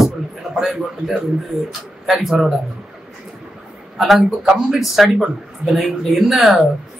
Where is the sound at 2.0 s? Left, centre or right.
Centre.